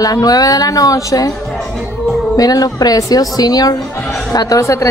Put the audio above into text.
Las 9 de la noche. Miren los precios. Senior 14.35.